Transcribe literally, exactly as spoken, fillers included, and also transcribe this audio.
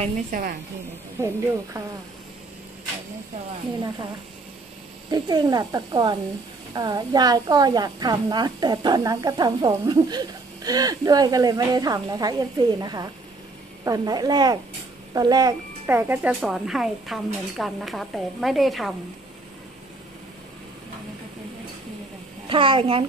ไม่สว่างพี่ เห็นอยู่ค่ะ ไม่สว่าง นี่นะคะ ที่จริงนะแต่ก่อนเอ่อยายก็อยากทำนะ แต่ตอนนั้นก็ทำผม ด้วยก็เลยไม่ได้ทำนะคะ เอฟ ซี นะคะ ตอนแรก ตอนแรกแต่ก็จะสอนให้ทำเหมือนกันนะคะ แต่ไม่ได้ทำ ถ้าอย่างนั้น